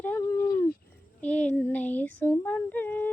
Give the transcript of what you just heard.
என்னை சுமந்து.